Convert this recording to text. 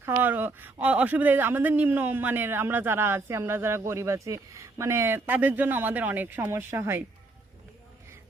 খাওয়ার অসুবিধা। আমাদের নিম্ন মানের আমরা যারা আছি, আমরা যারা গরিব আছি, মানে তাদের জন্য আমাদের অনেক সমস্যা হয়।